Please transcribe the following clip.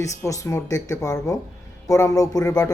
Sports mode দেখতে পারবো। পর আমরা উপরের বাটন।